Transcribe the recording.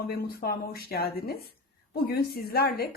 Ve mutfağıma hoş geldiniz. Bugün sizlerle